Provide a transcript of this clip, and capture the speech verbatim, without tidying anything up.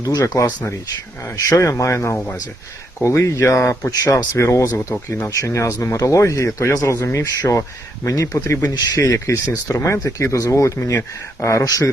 Дуже класна річ. Що я маю на увазі? Коли я почав свій розвиток і навчання з нумерології, то я зрозумів, що мені потрібен ще якийсь інструмент, який дозволить мені розширити.